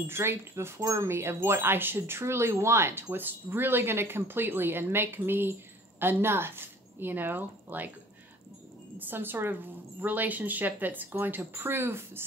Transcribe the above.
Draped before me of what I should truly want, what's really going to completely and make me enough, you know, like some sort of relationship that's going to prove